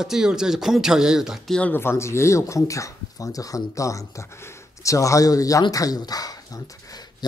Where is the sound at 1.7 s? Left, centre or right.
Left.